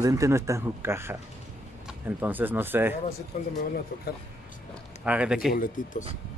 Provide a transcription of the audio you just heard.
Prudente no está en su caja. Entonces no sé. Ahora sé cuándo me van a tocar. Ah, ¿de qué? Boletitos.